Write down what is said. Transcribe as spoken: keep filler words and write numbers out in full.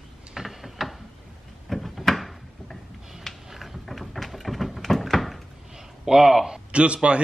Wow, just by